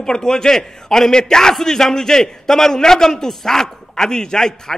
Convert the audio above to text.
પડતું હોય છે. અને મેં ત્યાં સુધી સાંભળ્યું છે, તમારું ન ગમતું શાક આવી જાય થાળી.